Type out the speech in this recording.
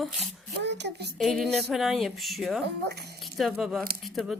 Bunu da Eline falan yapışıyor. Bak. Kitaba bak. Kitaba.